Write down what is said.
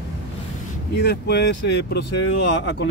Y después procedo a conectar.